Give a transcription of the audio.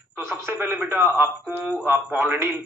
तो सबसे पहले बेटा आपको, आप ऑलरेडी